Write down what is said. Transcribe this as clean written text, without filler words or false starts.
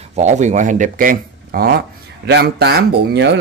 Vỏ viền ngoại hình đẹp keng. Đó, RAM 8, bộ nhớ.